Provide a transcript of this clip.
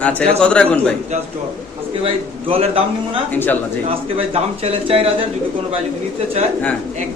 আচ্ছা, এটা কত রাখবেন ভাই? Just doll. আজকে ভাই ডলের দাম নিবো না। ইনশাআল্লাহ, জি। আজকে ভাই দাম চাইলে 4000, যদি কোনো ভাই যদি নিতে চায়।